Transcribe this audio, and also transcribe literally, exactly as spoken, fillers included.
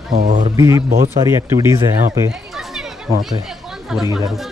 और भी बहुत सारी एक्टिविटीज़ है यहाँ पे, वहाँ पे पूरी इधर।